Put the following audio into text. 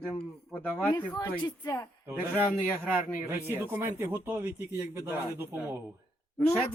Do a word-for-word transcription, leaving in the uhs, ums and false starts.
Будемо подавати Не в той хочеться. Державний аграрний Вже всі реєстр. документи готові, тільки якби давали Да, допомогу. Ну, Ще.